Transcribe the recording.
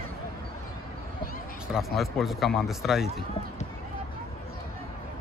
Штрафной в пользу команды «Строитель».